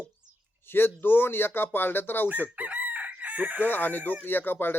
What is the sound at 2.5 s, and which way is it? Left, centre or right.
Chicken, right.